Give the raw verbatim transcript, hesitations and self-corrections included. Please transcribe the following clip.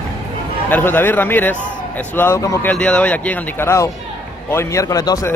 Versus David Ramírez, es sudado como que el día de hoy aquí en el Nicarao, hoy miércoles doce de